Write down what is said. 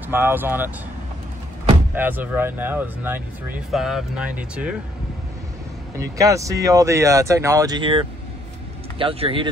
Miles on it as of right now is 93,592. And you kind of see all the technology here. Got your heated